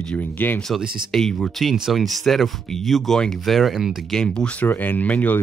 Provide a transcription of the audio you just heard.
During game. So this is a routine. So instead of you going there in the GameBooster and manually